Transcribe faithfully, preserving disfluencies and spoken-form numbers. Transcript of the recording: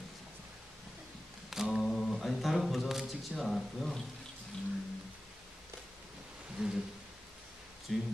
어, 아니 다른 버전 찍지는 않았고요. 음, 이제 이제 주인공.